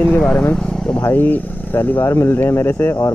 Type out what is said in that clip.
इनके बारे में। तो भाई पहली बार मिल रहे हैं मेरे से और।